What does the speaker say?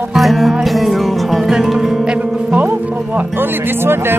In a pale heart. Than ever before, or what? Only this one.